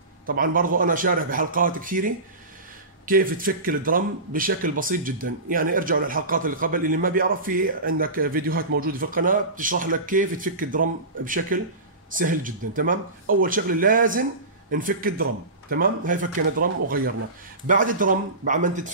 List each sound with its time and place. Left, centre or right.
0.3 s speech: right